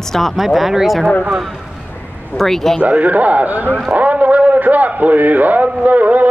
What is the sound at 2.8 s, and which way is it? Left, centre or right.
A man's voice, right.